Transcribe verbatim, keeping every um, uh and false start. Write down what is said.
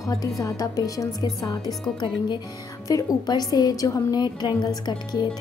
बहुत ही ज़्यादा पेशेंस के साथ इसको करेंगे। फिर ऊपर से जो हमने ट्रायंगल्स कट किए थे।